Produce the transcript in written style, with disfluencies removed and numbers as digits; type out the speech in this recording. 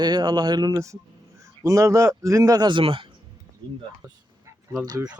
Allah hayırlı olsun. Bunlar da Linda kazı mı? Linda. Bunlar da dövüş.